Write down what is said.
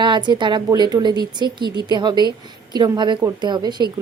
আছে তারা বলে টলে দিচ্ছে কি দিতে হবে, কীরমভাবে করতে হবে সেগুলো।